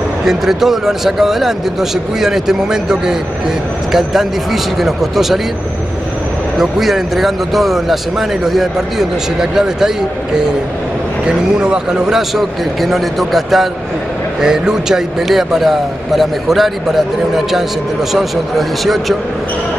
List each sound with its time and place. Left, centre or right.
0.2 s a man's voice: centre
6.6 s a man's voice: centre
11.2 s a man's voice: centre
18.1 s a man's voice: centre